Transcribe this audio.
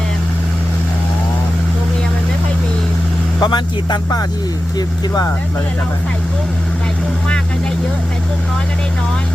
อ๋อ ตัวเมียมันไม่ค่อยมี ประมาณกี่ตันป้าที่คิดว่า แล้วแต่ เราจะจับได้ เราใส่กุ้งใส่กุ้งมากก็ได้เยอะใส่กุ้งน้อยก็ได้น้อย